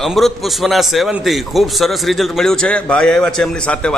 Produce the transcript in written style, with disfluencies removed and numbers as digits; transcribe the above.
અમૃત પુષ્પના સેવનથી ખૂબ સરસ રિઝલ્ટ મળ્યું છે. ભાઈ આવ્યા છે, એમની સાથે.